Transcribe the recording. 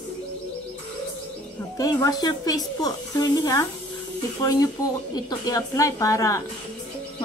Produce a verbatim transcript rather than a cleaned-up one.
Okay, wash your face po thoroughly ha. Before nyo po ito i-apply para